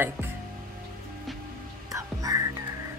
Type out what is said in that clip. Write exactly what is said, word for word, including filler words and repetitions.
Like the murder.